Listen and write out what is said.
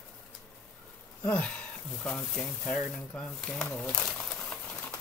Uncle Aunt's getting tired, Uncle Aunt's getting old.